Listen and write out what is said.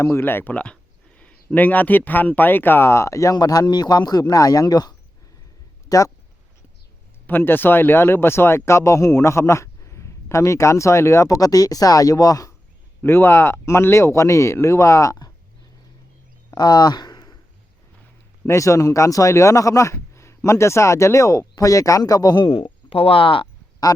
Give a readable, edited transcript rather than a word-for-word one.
มื้อแรกพุ้นละ 1 อาทิตย์ผ่านไปก็ยังบ่ทันมีความคืบหน้าหยังอยู่ จักเพิ่นจะซ่อยเหลือหรือบ่ซ่อยก็บ่ฮู้เนาะครับเนาะ ถ้ามีการซ่อยเหลือปกติช้าอยู่บ่ หรือว่ามันเร็วกว่านี้ หรือว่าในส่วนของการซ่อยเหลือเนาะครับเนาะ มันจะช้าจะเร็วพ่อใหญ่การก็บ่ฮู้ เพราะว่าอาจ